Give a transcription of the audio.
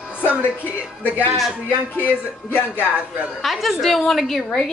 Some of the kids, the guys, the young kids, young guys rather. I just didn't want to get ragged.